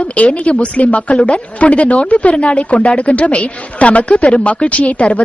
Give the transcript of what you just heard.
ஏனைய முஸ்லிம் மக்களுடன் புனித நோன்பு பெருநாளை கொண்டாடுகின்றமை தமக்கு பெரும் மகிழ்ச்சியை தருவது.